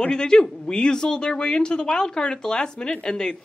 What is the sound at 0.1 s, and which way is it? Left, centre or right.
A woman's voice, centre.